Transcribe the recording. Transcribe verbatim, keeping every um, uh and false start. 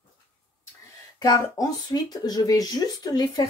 Car ensuite, je vais juste les faire.